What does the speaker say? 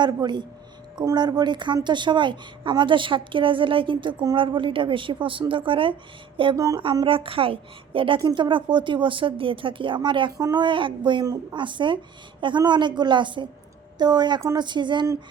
বড়ি, কুমড়ার বড়ি খান তো সবাই। আমাদের সাতক্ষীরা জেলায় কিন্তু কুমড়ার বড়িটা বেশি পছন্দ করে এবং আমরা খাই। এটা কিন্তু আমরা প্রতি বছর দিয়ে থাকি। আমার এখনও এক বয়ম আছে, এখনও অনেকগুলো আছে। তো এখনও সিজন।